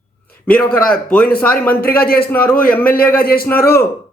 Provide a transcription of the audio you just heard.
మీరు పోయినసారి మంత్రిగా చేసినారు, ఎమ్మెల్యేగా చేసినారు.